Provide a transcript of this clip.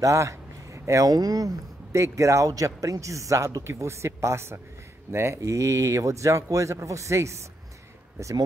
É um degrau de aprendizado que você passa, né? E eu vou dizer uma coisa para vocês. Nesse